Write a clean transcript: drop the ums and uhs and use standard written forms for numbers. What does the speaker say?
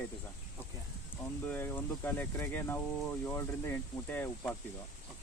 ಐತೆ ಸರ್. 1.25 ಎಕರೆಗೆ ನಾವು 7ರಿಂದ 8 ಮೂಟೆ ಉಪ್ಪು ಹಾಕ್ತಿದ್ವು.